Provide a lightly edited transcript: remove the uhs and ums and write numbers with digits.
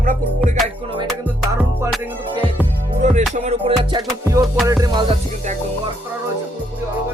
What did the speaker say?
আমরা পুরোপুরি গাইড করে নেবো। এটা কিন্তু দারুণ কোয়ালিটি, কিন্তু পুরো রেশমের উপরে যাচ্ছে, একদম পিওর কোয়ালিটির মাল যাচ্ছে কিন্তু, একদম ওয়ার্ক করা রয়েছে পুরোপুরি অল।